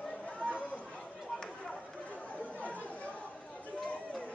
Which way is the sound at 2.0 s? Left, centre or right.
Left.